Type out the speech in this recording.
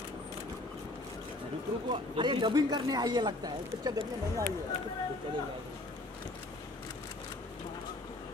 रुको रुको, अरे डबिंग करने आई है लगता है, पिक्चर देखने नहीं आई है। चले जाओ।